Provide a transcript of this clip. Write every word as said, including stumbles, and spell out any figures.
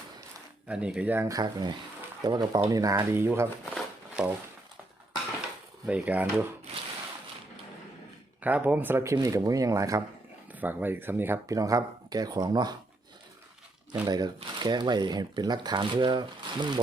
อันนี้ก็ย่างคักไงแต่ว่ากระเป๋านี่หนาดีอยู่ครับกระเป๋า ได้การอยู่ ครับผมสำหรับคลิปนี้กับผมยังหลายครับ ฝากไว้สำนี้ครับ พี่น้องครับ แกะของเนาะ ยังไงก็แกะไว้ให้เป็นหลักฐานเพื่อมันบ่